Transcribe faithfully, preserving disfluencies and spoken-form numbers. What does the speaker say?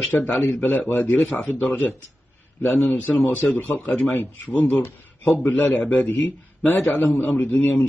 يشتد عليه البلاء، وهذه رفعة في الدرجات، لأن النبي صلى الله عليه وسلم هو سيد الخلق أجمعين. شوف انظر حب الله لعباده ما يجعل لهم من أمر الدنيا من.